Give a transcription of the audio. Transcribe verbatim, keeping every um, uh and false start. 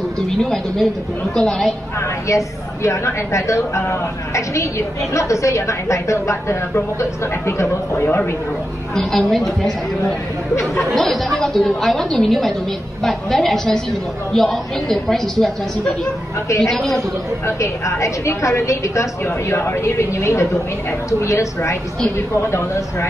To renew my domain with the promo code lah, right? Uh, yes, you are not entitled. Uh, actually, you, not to say you are not entitled, but the promo code is not applicable for your renewal. Mm, I'm very depressed, I don't know. Now you tell me what to do. I want to renew my domain, but very expensive, you know. You're offering the price is too expensive already. Okay. You tell me what to do. Okay. Uh, actually, currently, because you're you are already renewing the domain at two years, right? It's eighty-four dollars, right?